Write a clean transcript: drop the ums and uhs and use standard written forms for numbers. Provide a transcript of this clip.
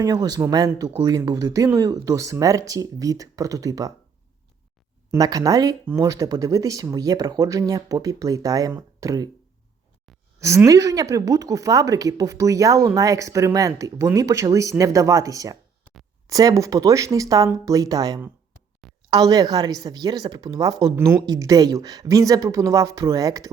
Нього з моменту, коли він був дитиною, до смерті від прототипа. На каналі можете подивитись моє проходження Poppy Playtime 3. Зниження прибутку фабрики повплияло на експерименти, вони почались не вдаватися. Це був поточний стан Playtime. Але Гарлі Сав'єр запропонував одну ідею. Він запропонував проект.